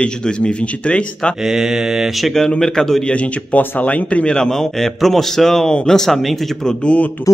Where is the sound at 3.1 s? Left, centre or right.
Left.